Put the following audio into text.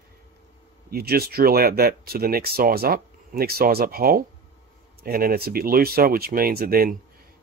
You just drill out that to the next size up hole, and then it's a bit looser, which means that then